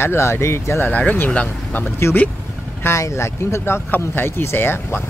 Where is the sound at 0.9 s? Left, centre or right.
Left.